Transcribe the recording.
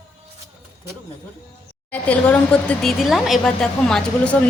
তেল গরম করতে দিয়ে দিলাম। এবার দেখো মাছগুলো সব।